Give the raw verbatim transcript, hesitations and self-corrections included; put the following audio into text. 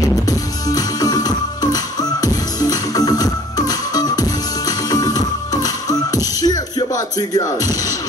Shake your body, girl.